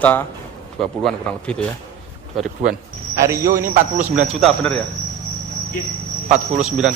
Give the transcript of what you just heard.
20-an kurang lebih itu ya, 2000-an. Aerio ini 49 juta bener ya? 49.